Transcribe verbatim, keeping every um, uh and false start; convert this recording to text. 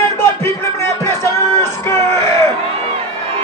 But people in the place, risky.